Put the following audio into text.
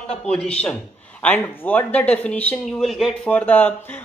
The position and what the definition you will get for the